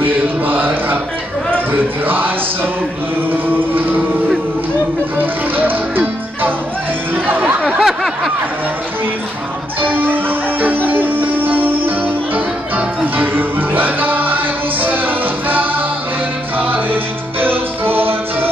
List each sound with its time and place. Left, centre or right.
0.0 s mantra: right
1.7 s music: right
5.1 s music: right
7.2 s a sound: right
7.6 s a sound: centre
9.8 s music: right